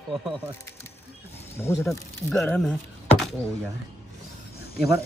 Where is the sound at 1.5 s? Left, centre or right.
Centre.